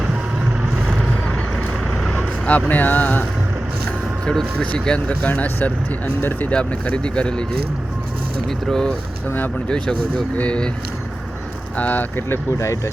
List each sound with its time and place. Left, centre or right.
0.9 s vehicle: centre
4.3 s speech: centre
6.5 s speech: centre
8.4 s speech: centre
11.8 s speech: left
12.5 s speech: left